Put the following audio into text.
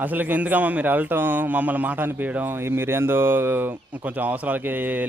అసలు ఎందుకమ్మా మీరు వెళ్ళటం, మమ్మల్ని మాట అనిపించడం, మీరు ఏందో కొంచెం అవసరాలకి.